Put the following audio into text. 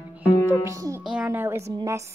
I think their piano is messy.